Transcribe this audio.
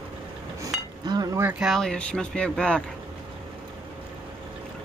I don't know where Callie is. She must be out back.